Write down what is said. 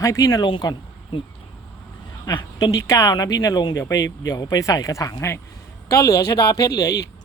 ให้พี่ณรงค์ก่อน อ่ะต้นที่9นะพี่ณรงค์เดี๋ยวไปใส่กระถางให้ ก็เหลือชฎาเพชรเหลืออีก